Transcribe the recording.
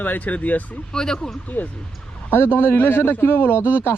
বাড়ি ছেড়ে দিয়ে আসছি। ওই দেখুন। ঠিক আছে। আচ্ছা, তোমাদের রিলেশনটা কীভাবে বলো? অত কাছ।